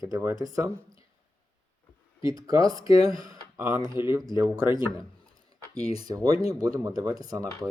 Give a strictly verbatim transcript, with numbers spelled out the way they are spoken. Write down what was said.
Дивитися. Підказки ангелів для України. І сьогодні будемо дивитися на